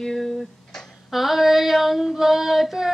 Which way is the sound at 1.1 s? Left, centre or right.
Centre.